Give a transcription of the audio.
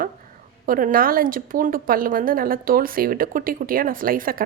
ஒரு 4-5 பூண்டு பல் வந்து நல்லா தோல் சீவிட்டு குட்டி குட்டியாக நான் ஸ்லைஸாக கட்.